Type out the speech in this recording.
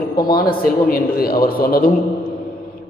விருப்பமான செல்வம் என்று அவர் சொன்னதும்.